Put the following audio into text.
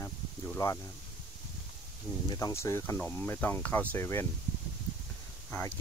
อยู่รอดนะครับ ไม่ต้องซื้อขนมไม่ต้องเข้าเซเว่น หา